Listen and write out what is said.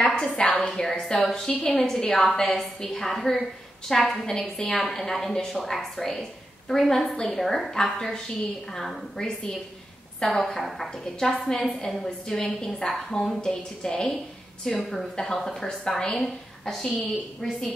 Back to Sally here. So she came into the office, we had her checked with an exam and that initial x-ray. 3 months later, after she received several chiropractic adjustments and was doing things at home day to day to improve the health of her spine, she received